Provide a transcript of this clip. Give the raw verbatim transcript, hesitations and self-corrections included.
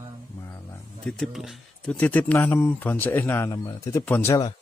Malang. Titip itu titip nanam bonsai, eh nanam, titip bonsai lah.